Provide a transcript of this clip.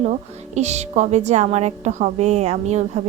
ইস, কবে যে আমার একটা হবে, আমি ওইভাবে।